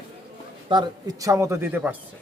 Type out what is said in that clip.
তার ইচ্ছা মতো দিতে পারছে।